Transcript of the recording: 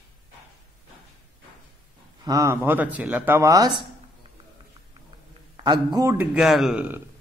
हाँ बहुत अच्छे, Lata was a good girl.